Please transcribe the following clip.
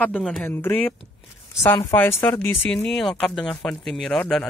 Dengan hand grip, sun visor di sini lengkap dengan vanity mirror dan